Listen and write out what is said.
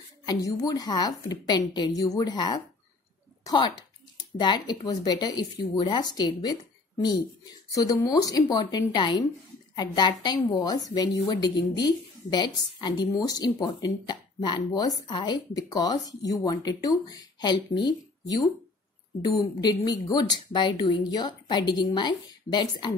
And you would have repented. You would have thought that it was better if you would have stayed with me. So the most important time at that time was when you were digging the beds, and the most important man was I, because you wanted to help me. You did me good by digging my beds, and